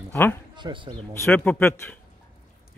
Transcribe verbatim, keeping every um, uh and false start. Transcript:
A? Šest, sedam, osam. Sve po pet.